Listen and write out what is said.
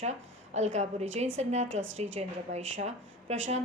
શાહ, અલકાપુરી જૈન સંઘના ટ્રસ્ટી જયેન્દ્રભાઈ શાહ, પ્રશાંત.